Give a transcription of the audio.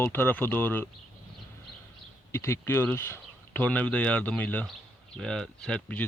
Sol tarafa doğru itekliyoruz. Tornavida yardımıyla veya sert bir.